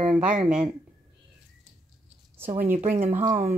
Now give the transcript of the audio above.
environment. So when you bring them home,